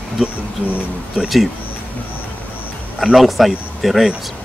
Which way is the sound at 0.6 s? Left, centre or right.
Right.